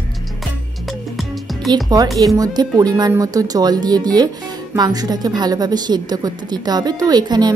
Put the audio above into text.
এরপর এর মধ্যে পরিমাণ মতো জল দিয়ে দিয়ে মাংসটাকে ভালোভাবে সেদ্ধ করতে দিতে হবে। তো এখানে।